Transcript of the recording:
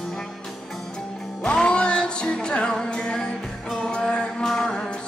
Won't let you down, gave away my.